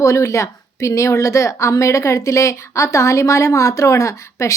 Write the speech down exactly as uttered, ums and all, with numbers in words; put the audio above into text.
പോലുമില്ല. പിന്നെ ഉള്ളത് അമ്മയുടെ കഴുത്തിലെ ആ താലിമാല മാത്രമാണ്. പക്ഷെ.